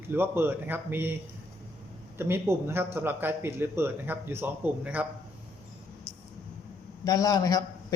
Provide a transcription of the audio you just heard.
หรือว่าเปิดนะครับ จะมีปุ่มนะครับสำหรับการปิดหรือเปิดนะครับ อยู่ 2 ปุ่มนะครับ ด้านล่างนะครับ